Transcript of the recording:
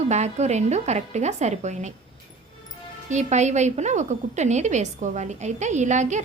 Back రెండు కరెక్ట్గా సరిపోయినాయి. ఈ పై వైపున ఒక కుట్టు అనేది వేసుకోవాలి. అయితే ఇలాగే.